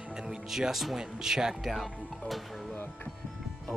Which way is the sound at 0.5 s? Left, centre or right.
Centre.